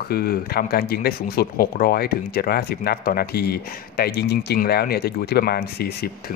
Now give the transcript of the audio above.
คือทำการยิงได้สูงสุด 600 ถึง 750 นัดต่อนาที แต่ยิงจริง ๆ แล้วเนี่ยจะอยู่ที่ประมาณ 40 ถึง